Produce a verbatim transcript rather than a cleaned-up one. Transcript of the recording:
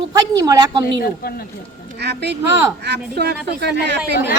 Proof જ નહીં મળે આ કંપનીનું. આપે જ નહીં. હા. આપશો આપશો કરીને આપે નહીં.